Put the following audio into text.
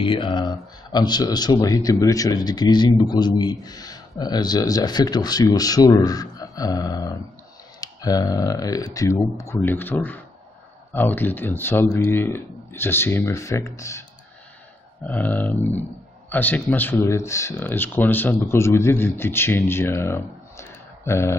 And superheat temperature is decreasing because we the effect of your solar tube collector. Outlet enthalpy, the same effect. I think mass flow rate is constant because we didn't change.